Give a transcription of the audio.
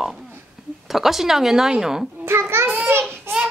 たかしにあげないの？たかし。